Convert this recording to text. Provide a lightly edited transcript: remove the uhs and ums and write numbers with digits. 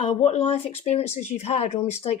What life experiences you've had or mistakes.